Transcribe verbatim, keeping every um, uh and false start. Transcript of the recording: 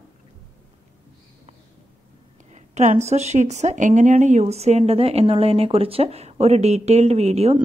Transfer sheets എങ്ങനെയാണ് use ചെയ്യേണ്ടത് എന്നുള്ളതിനെക്കുറിച്ച് ഒരു ഡീറ്റെയിൽഡ് വീഡിയോ.